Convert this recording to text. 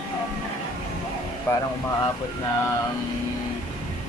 Parang umaabot ng